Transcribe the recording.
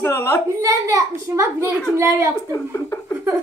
Lan? Ünlem de yapmışım bak, bilerek ünlem yaptım.